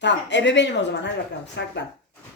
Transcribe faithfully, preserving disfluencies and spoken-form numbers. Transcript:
Tamam, ebe benim o zaman, hadi bakalım saklan.